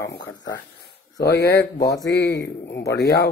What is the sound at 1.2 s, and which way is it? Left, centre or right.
Speech, left.